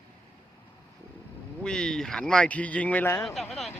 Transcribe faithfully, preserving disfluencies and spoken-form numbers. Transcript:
อุ้ยหันมาอีกทียิงไปแล้ว จับให้หน่อย